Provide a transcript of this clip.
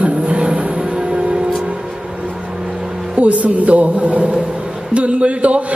한다. 웃음도 눈물도.